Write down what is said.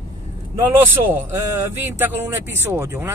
Non lo so, vinta con un episodio, una